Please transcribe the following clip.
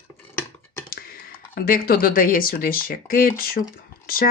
Дехто додає сюди ще кетчуп,